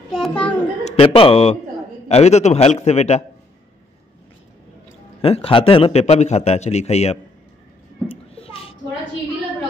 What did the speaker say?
Peppa हो? अभी तो तुम हल्क थे बेटा। हैं? खाते हैं ना, पेपा भी खाता है। चलिए खाइए आप। थोड़ा चीनी लग रहा।